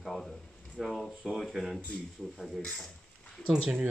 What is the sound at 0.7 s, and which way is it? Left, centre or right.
Speech, centre.